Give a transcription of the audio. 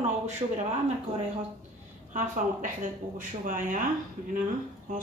Ugu shubi rabaa marka hore, half aan dhexda ugu shubayaa, macnaha hoos.